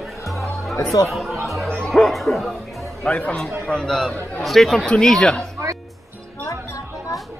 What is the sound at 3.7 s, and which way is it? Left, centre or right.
Speech, centre.